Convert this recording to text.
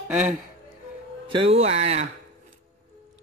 Ê, sư ai à?